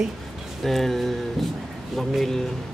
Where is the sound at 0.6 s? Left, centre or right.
Centre.